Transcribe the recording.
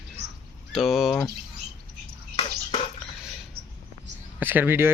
তো আজকের ভিডিও।